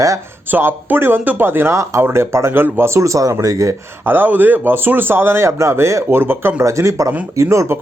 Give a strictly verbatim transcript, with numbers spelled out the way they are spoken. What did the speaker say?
So அப்படி வந்து பார்த்தீங்கன்னா அவருடைய படங்கள் வசூல் சாதனை பண்ணியிருக்கு. அதாவது வசூல் சாதனை அப்படின்னாவே ஒரு பக்கம் ரஜினி படமும் இன்னொரு பக்கம்.